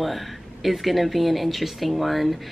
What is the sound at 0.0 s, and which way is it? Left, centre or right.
A woman's voice, centre.